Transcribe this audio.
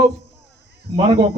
మనకు.